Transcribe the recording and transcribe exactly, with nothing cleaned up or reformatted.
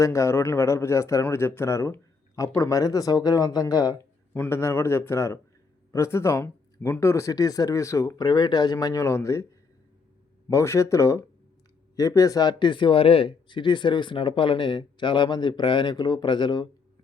విధంగా రోడ్లను వెడల్పు చేస్తారని కూడా చెప్తున్నారు. అప్పుడు మరింత సౌకర్యవంతంగా ఉంటుందని కూడా చెప్తున్నారు. ప్రస్తుతం గుంటూరు city service private యాజమాన్యంలో ఉంది. భవిష్యత్తులో ఏపీఎస్ఆర్టీసీ వారే సిటీ సర్వీస్ నడపాలని చాలామంది ప్రయాణికులు, ప్రజలు.